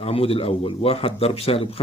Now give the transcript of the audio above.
العمود الأول، 1 ضرب سالب.